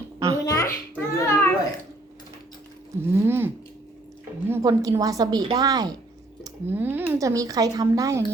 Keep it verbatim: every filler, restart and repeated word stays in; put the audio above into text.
ดูนะ เพื่อนๆดูด้วย อืมอืมคนกินวาซาบิได้ อืม จะมีใครทำได้อย่างนี้